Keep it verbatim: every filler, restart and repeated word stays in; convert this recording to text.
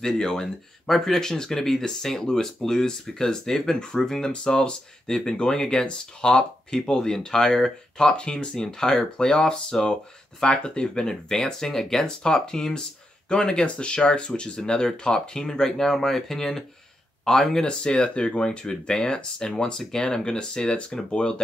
Video. And my prediction is gonna be the Saint Louis Blues because they've been proving themselves. They've been going against top people the entire, top teams the entire playoffs. So the fact that they've been advancing against top teams, going against the Sharks, which is another top team right now in my opinion, I'm gonna say that they're going to advance. And once again, I'm gonna say that's gonna boil down